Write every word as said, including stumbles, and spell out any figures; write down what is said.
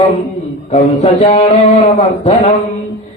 కంసచాణూరమర్దనం.